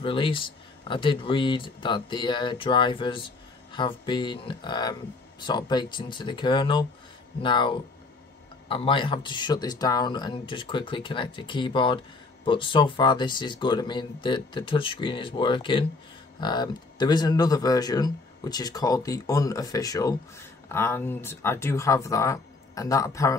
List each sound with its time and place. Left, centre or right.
0.0 s speech: left